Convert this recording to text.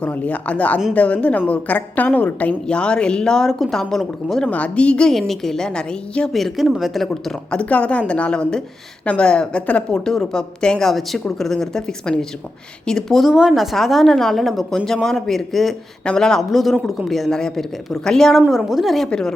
இல்லையா, அந்த அந்த வந்து நம்ம ஒரு கரெக்டான ஒரு டைம் யார் எல்லாருக்கும் தாம்பூலம் கொடுக்கும்போது நம்ம அதிக எண்ணிக்கையில் நிறைய பேருக்கு நம்ம வெத்தலை கொடுத்துட்றோம். அதுக்காக தான் அந்த நாளை வந்து நம்ம வெத்தலை போட்டு ஒரு தேங்காய் வச்சு கொடுக்குறதுங்கிறத ஃபிக்ஸ் பண்ணி வச்சுருக்கோம். இது பொதுவாக நான் சாதாரண நாளில் நம்ம கொஞ்சமான பேருக்கு நம்மளால் அவ்வளோ தூரம் கொடுக்க முடியாது, நிறையா பேருக்கு. இப்போ ஒரு கல்யாணம்னு வரும்போது நிறையா பேர் வருவாங்க.